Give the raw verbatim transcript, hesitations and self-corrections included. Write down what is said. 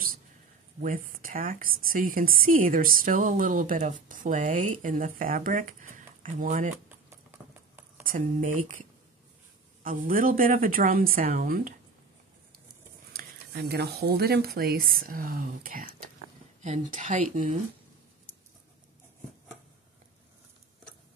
With tacks. So you can see there's still a little bit of play in the fabric. I want it to make a little bit of a drum sound. I'm gonna hold it in place, oh cat, and tighten.